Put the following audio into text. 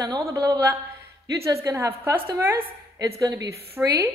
and all the blah, blah, blah. You're just going to have customers. It's going to be free.